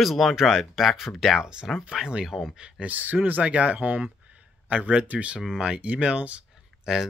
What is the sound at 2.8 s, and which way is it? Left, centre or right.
Speech, right.